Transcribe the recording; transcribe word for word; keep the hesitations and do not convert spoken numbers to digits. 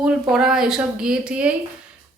পড়া এসব গিয়ে টিয়েই।